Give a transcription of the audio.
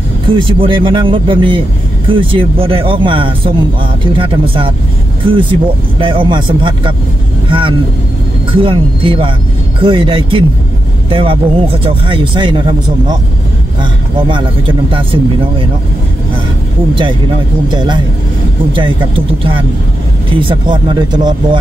ຄືຊິບໍ່ໄດ້ມານັ່ງລົດແບບນີ້ ຄືຊິບໍ່ໄດ້ອອກມາຊົມທິວທັດທຳມະຊາດ ຄືຊິບໍ່ໄດ້ອອກມາສຳຜັດກັບຮ້ານເຄື່ອງທີ່ວ່າເຄີຍໄດ້ກິນ ແຕ່ວ່າບໍ່ຮູ້ເຂົາເຈົ້າຂາຍຢູ່ໃສເນາະທ່ານຜູ້ຊົມເນາະ. ເວົ້າມາແລ້ວກໍຈົນນ້ຳຕາຊຶມພີ່ນ້ອງເອີຍເນາະ. ພູມໃຈພີ່ນ້ອງເອີຍ ພູມໃຈຫຼາຍ ພູມໃຈກັບທຸກໆທ່ານທີ່ຊັບພອດມາໂດຍຕະຫຼອດ ບໍ່ວ່